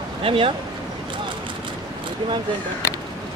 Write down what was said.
Ma'am, yeah. Thank you ma'am, centre.